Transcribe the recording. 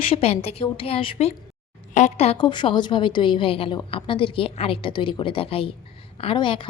সে pan থেকে উঠে আসবে। একটা খুব সহজভাবে তৈরি হয়ে গেল। আপনাদেরকে আরেকটা তৈরি করে দেখাই। আরও এক।